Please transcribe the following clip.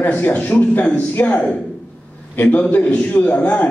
Democracia sustancial, en donde el ciudadano